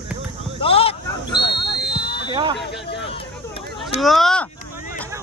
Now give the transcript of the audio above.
Tốt. Chưa.